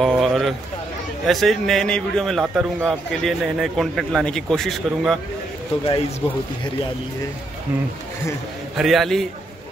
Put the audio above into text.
और ऐसे ही नए नए वीडियो में लाता रहूँगा आपके लिए, नए नए कंटेंट लाने की कोशिश करूँगा। तो गाइस बहुत ही हरियाली है। हरियाली।